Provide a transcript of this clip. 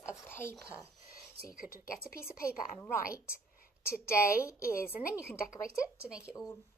Of paper. So you could get a piece of paper and write, today is, and then you can decorate it to make it all